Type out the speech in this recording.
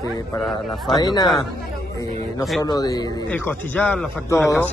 Para la faena, no solo de el costillar, la factura todo.